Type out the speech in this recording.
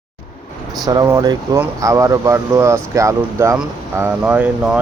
আসসালামু আলাইকুম। আবারও বাড়লো আজকে আলুর দাম। 9 9।